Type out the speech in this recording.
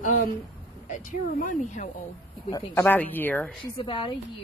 Tara, remind me how old we think About a year. She's about a year.